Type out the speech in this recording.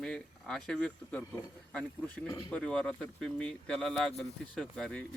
मी आशा व्यक्त करतो आणि कृषीनिष्ठ परिवारातर्फे मी त्याला लागेल ती सहकार्य.